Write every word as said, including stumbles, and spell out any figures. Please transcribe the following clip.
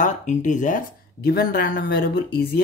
Are integers. Given random variable is a.